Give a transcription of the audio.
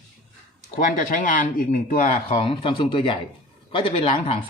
ควรจะใช้งานอีกหนึ่งตัวของซัมซุงตัวใหญ่ ก็จะเป็นล้างถัง